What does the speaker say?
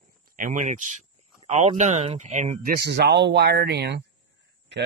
And when it's all done, and this is all wired in, okay.